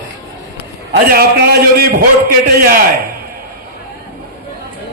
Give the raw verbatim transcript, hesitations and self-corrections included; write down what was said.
আচ্ছা, আপনারা যদি ভোট কেটে যায়।